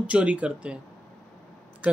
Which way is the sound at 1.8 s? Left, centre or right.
Centre.